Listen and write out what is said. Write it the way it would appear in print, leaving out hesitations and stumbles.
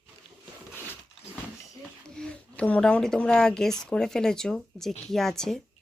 তো মোটামুটি তোমরা গেস করে ফেলেছো যে কি আছে।